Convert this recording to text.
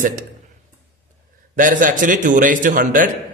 That is actually 2 raised to 100.